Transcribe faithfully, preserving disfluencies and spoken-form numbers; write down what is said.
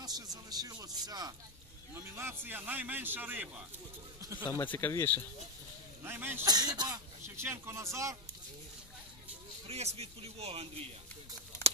Нас ще залишилася номінація «Найменша риба». Саме цікавіше. Найменша риба Шевченко Назар. Приз від Польового Андрія.